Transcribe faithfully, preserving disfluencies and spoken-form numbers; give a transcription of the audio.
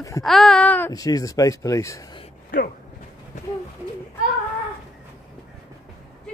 Ah. And she's the space police. Go. Ah.